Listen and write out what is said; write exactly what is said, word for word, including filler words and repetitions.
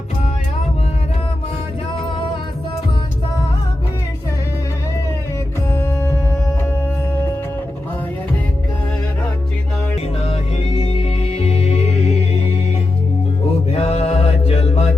पायावर माझ्या सवांचा अभिषेक. मायलेकराची नाळी नाही उभ्या जन्मा.